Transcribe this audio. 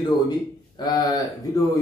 Vidéo bi vidéo.